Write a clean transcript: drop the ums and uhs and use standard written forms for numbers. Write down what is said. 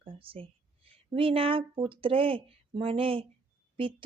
કરશે. વિના પુત્રે મને.